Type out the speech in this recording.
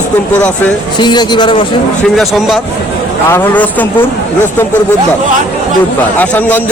রুস্তমপুর আছে। সিংড়া কি বারে বসে? সিংড়া সোমবার। আর হলো রস্তমপুর? রুস্তমপুর বুধবার। বুধবার। আসানগঞ্জ।